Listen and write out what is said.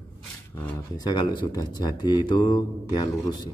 Nah, biasa kalau sudah jadi itu dia lurus ya.